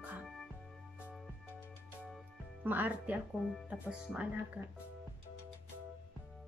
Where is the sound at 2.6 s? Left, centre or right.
Right.